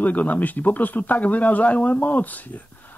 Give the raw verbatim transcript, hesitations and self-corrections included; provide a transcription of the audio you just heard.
Złego na myśli, po prostu tak wyrażają emocje.